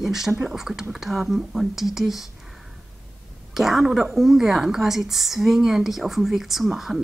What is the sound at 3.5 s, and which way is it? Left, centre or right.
A woman's voice, centre.